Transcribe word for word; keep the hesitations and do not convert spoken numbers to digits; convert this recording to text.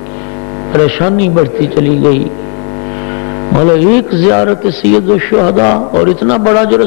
परेशानी बढ़ती चली गई। मौला एक ज़ियारत सैयद शुहदा और इतना बड़ा अजर।